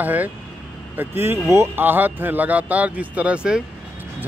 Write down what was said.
है कि वो आहत हैं। लगातार जिस तरह से।